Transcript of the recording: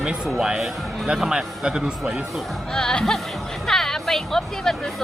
ไม่สวย แล้วทำไมเราจะดูสวยที่สุด เออถ้าไปคบที่มัน